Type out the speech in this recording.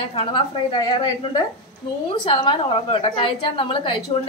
കണവ ഫ്രൈ തയ്യാറായിട്ടുണ്ട്. 100% ഉറപ്പ് കേട്ടോ. കഴിച്ചാൽ നമ്മൾ കഴിച്ചുകൊണ്ട്.